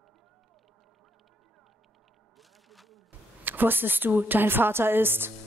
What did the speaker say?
Wusstest du, dein Vater ist?